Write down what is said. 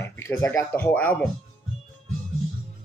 Because I got the whole album.